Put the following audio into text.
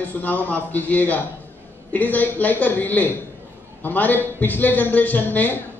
सुना हो माफ कीजिएगा। It is like a relay. हमारे पिछले जनरेशन ने।